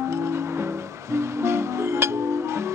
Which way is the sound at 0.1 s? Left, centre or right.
Right.